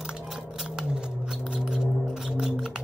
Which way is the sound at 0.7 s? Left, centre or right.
Right.